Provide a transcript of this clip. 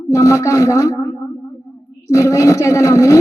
నమ్మకంగా నిర్వహించెదనని.